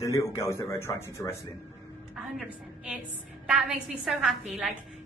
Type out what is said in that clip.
The little girls that are attracted to wrestling. 100%. That makes me so happy. Like,